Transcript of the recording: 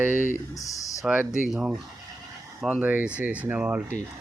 এই 6-এর দিক বন্ধ হয়ে গেছে সিনেমা হলটি।